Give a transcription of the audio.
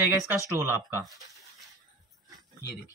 रहेगा इसका स्टोल आपका, ये देखिए।